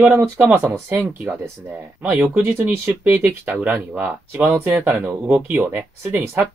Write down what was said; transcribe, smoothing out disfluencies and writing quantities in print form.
原親政の戦記がですね、まあ翌日に出兵できた裏には、千葉の常胤の動きをね、すでに察